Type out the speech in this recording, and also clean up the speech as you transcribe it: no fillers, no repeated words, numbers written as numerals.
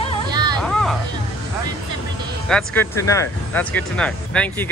Yeah. Ah. Yeah, it rains every day. That's good to know. That's good to know. Thank you.